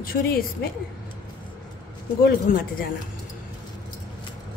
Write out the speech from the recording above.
छुरी इसमें गोल घुमाते जाना।